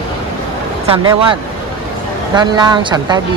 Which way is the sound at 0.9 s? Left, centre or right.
Centre.